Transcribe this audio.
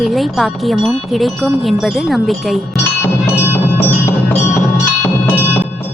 பிள்ளை பாக்கியமும் கிடைக்கும் என்பது நம்பிக்கை.